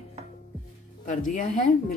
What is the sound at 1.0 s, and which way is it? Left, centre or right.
Speech, left.